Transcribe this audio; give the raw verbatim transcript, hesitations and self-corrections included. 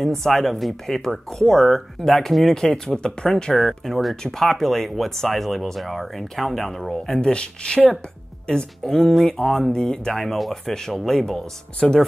Inside of the paper core that communicates with the printer in order to populate what size labels there are and count down the roll. And this chip is only on the Dymo official labels. So they're